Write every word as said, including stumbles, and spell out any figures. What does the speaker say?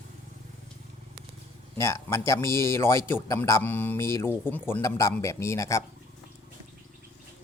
เนี่ยมันจะมีรอยจุดดำๆมีรูคุ้มขนดำๆแบบนี้นะครับ